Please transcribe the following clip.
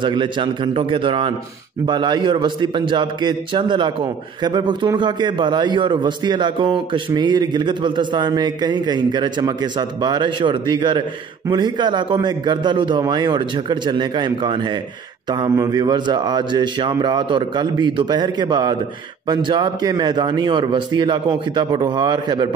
अगले चंद घंटों के दौरान बालाई और वस्ती पंजाब के चंद इलाकों, खैबर पख्तूनख्वा के बालाई और वस्ती इलाकों, कश्मीर, गिलगित बल्तिस्तान में कहीं कहीं गरज चमक के साथ बारिश और दीगर मुल्हिका इलाकों में गर्दालूद हवाएं और झक्कड़ चलने का इम्कान है। ताहम व्यूवर्स, आज शाम, रात और कल भी दोपहर के बाद पंजाब के मैदानी और वस्ती इलाकों, खिता पोटोहार, खैबर।